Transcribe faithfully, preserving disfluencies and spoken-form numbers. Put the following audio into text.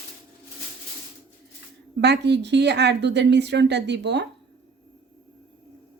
বাকি ঘি আর দুধের মিশ্রণটা দিব।